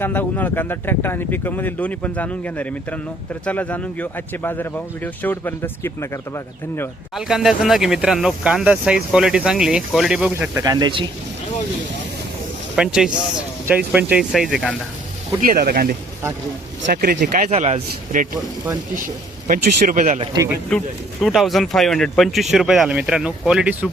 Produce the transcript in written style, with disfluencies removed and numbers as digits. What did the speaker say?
कांदा, उन्हाळा कांदा, ट्रॅक्टर आणि पिकअपमधील दोन्ही पण जाणून घेणार आहे मित्रांनो. तर चला जाणून घेऊ आजचे बाजारभाव. व्हिडिओ शेवटपर्यंत स्किप न करता बघा. धन्यवाद. लाल कांद्याचं नग आहे मित्रांनो. कांदा साईज क्वालिटी चांगली आहे. क्वालिटी बघू शकता कांद्याची. 45, 40-45 साईज आहे कांदा. कुठले दादा कांदे? साखरेचे. काय झाला आज रेट? 2500. 2500 रुपये झाला. ठीक आहे. 2500, 2500 रुपये झाला मित्रांनो. क्वालिटी.